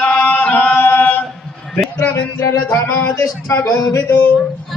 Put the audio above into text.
మిత్రమింద్రరథమాతిష్ఠ గోవిదో.